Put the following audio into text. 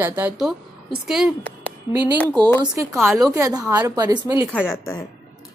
जाता है, तो उसके मीनिंग को उसके कालों के आधार पर इसमें लिखा जाता है।